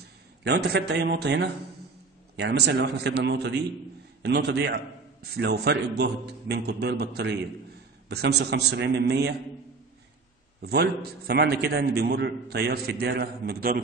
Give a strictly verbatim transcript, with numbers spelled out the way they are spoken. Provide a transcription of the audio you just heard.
لو انت خدت اي نقطة هنا، يعني مثلا لو إحنا خدنا النقطة دي، النقطة دي لو فرق الجهد بين قطبي البطارية بخمسة وخمسة وسبعين من مية فولت، فمعنى كده ان بيمر تيار في الدائرة مقداره.